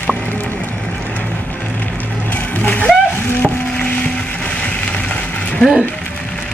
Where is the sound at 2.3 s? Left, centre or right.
Left.